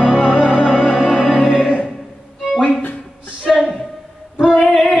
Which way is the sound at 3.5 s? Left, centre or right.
Centre.